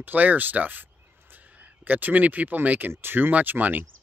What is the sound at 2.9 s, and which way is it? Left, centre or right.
Speech, right.